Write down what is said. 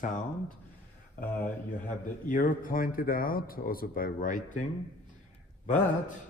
Sound. You have the ear pointed out also by writing, but